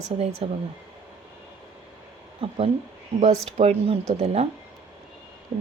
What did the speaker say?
असं द्यायचं बघा, आपण बस्ट पॉईंट म्हणतो त्याला.